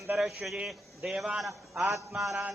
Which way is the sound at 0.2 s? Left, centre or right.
Centre.